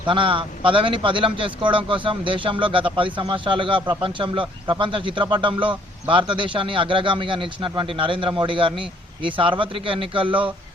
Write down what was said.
తన పదవిని పదిలం చేసుకోవడం కోసం దేశంలో గత 10 సంవత్సరాలుగా ప్రపంచ చిత్రపటంలో భారతదేశాన్ని అగ్రగామిగా నిలిచినటువంటి నరేంద్ర మోడీ గారిని ఈ సార్వత్రిక ఎన్నికల్లో